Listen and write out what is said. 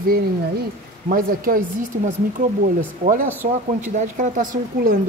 Verem aí, mas aqui, ó, existem umas microbolhas. Olha só a quantidade que ela tá circulando.